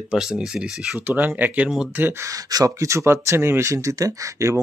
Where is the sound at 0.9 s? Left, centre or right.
Right.